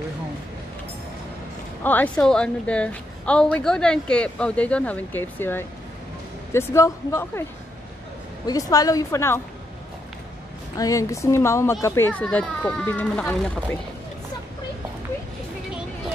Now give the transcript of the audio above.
We're home. Oh, I saw ano there. Oh, we go there in KFC. Oh, they don't have in KFC, right? Just go. Go, okay. We just follow you for now. Ayan, gusto ni Mama magkape. So that bili muna kami ng kape.